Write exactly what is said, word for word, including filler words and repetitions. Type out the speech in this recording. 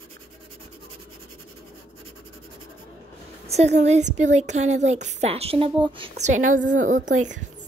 So it can at least be like kind of like fashionable, because right now it doesn't look like.